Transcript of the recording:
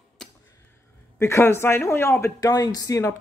Because I know y'all been dying to see an update.